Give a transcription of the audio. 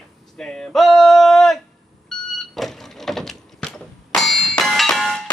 Stand by.